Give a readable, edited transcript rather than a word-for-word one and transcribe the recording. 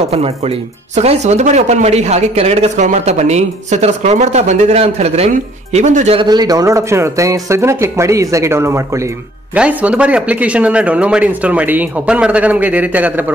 Open ಮಾಡ್ಕೊಳ್ಳಿ. So guys, ಒಂದು ಬಾರಿ ಓಪನ್ ಮಾಡಿ ಹಾಗೆ ಕೆಳಗಡೆ ಸ್ಕ್ರೋಲ್ ಮಾಡ್ತಾ ಬನ್ನಿ. ಸೊ ಈ ತರ ಸ್ಕ್ರೋಲ್ ಮಾಡ್ತಾ ಬಂದಿದ್ದೀರಾ ಅಂತ ಹೇಳಿದ್ರೆ ಈ ಒಂದು ಜಾಗದಲ್ಲಿ ಡೌನ್ಲೋಡ್ ಆಪ್ಷನ್ ಇರುತ್ತೆ. ಸೊ ಇದನ್ನ ಕ್ಲಿಕ್ ಮಾಡಿ ಈಸಿಯಾಗಿ ಡೌನ್ಲೋಡ್ ಮಾಡ್ಕೊಳ್ಳಿ. ಗೈಸ್, ಒಂದು ಬಾರಿ ಅಪ್ಲಿಕೇಶನ್ ಅನ್ನ ಡೌನ್ಲೋಡ್ ಮಾಡಿ ಇನ್ಸ್ಟಾಲ್ ಮಾಡಿ ಓಪನ್ ಮಾಡಿದಾಗ ನಮಗೆ ಇದೇ ರೀತಿಯಾಗಿ.